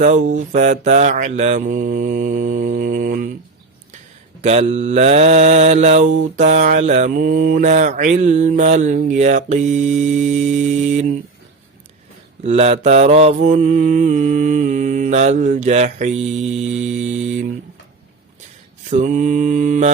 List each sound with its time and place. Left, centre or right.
0.0 s mantra: right
4.4 s mantra: right
12.4 s mantra: right
18.9 s mantra: right